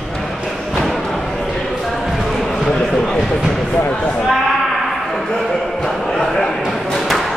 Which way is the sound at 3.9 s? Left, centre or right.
Left.